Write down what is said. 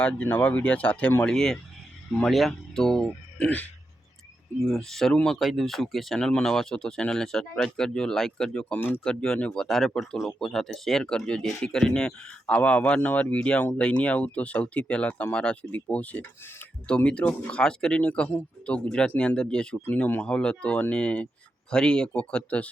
આજ નવા વિડીયો સાથે મળ્યા. તો શરૂમાં કહી દઉં છું કે ચેનલમાં નવા છો તો ચેનલને સબસ્ક્રાઈબ કરજો, લાઇક કરજો, કમેન્ટ કરજો અને વધારે પડતો લોકો સાથે શેર કરજો, જેથી કરીને આવા અવારનવાર વિડીયા હું લઈને આવું તો સૌથી પહેલાં તમારા સુધી પહોંચે. તો મિત્રો, ખાસ કરીને કહું તો ગુજરાતની અંદર જે ચૂંટણીનો માહોલ હતો અને ફરી એક વખત.